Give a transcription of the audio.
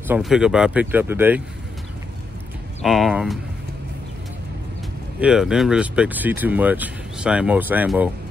So the pickup I picked up today. Yeah, didn't really expect to see too much. Same old, same old.